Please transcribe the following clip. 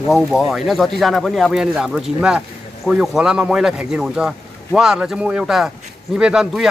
गाउँ भयो होइन, जतिजना पनि अब यहाँनिर हाम्रो झिलमा को यो खोलामा मैला फ्याँकिदिनुहुन्छ उहाँहरूलाई चाहिँ म एउटा निवेदन दुई।